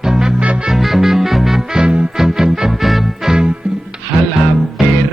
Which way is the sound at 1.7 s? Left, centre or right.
Right.